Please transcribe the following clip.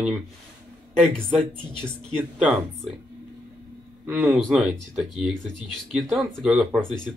Экзотические танцы. Ну, знаете, такие экзотические танцы, когда в процессе